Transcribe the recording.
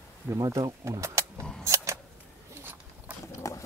Yo he matado una.